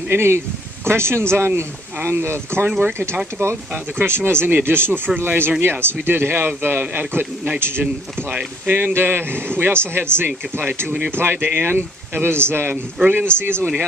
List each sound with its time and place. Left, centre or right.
0.1 s speech: right
2.8 s speech: right
8.3 s speech: right
8.9 s speech: right
13.0 s speech: right
13.4 s speech: right